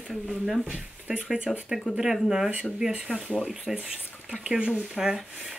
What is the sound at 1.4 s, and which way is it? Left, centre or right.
Speech, right.